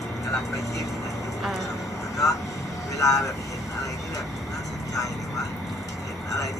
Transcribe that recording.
กำลังไปเที่ยวที่ไหนอยู่ครับผมแล้วก็เวลาแบบเห็นอะไรที่แบบน่าสนใจหรือว่าเห็นอะไร